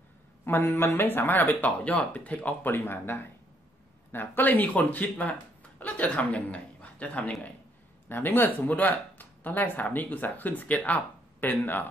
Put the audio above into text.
มันไม่สามารถเอาไปต่อยอดไป take off ปริมาณได้ นะก็เลยมีคนคิดว่าแล้วจะทำยังไงวะจะทำยังไง นะครับในเมื่อสมมุติว่าตอนแรกสถาปนิกอุตส่าห์ขึ้น SketchUp เป็น